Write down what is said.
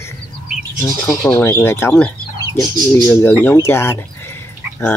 Có con này con gà trống nè, gần gần giống cha nè.